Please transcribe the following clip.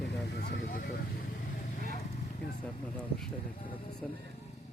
গাছগাছালির ভিতর দিয়ে, ঠিক আছে। আপনারা অবশ্যই দেখতে পাচ্ছেন।